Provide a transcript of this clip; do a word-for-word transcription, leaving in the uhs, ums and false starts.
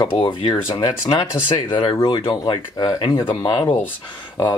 Couple of years, and that's not to say that I really don't like uh, any of the models uh,